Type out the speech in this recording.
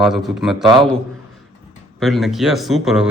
Багато тут металу. Пильник є, супер, але.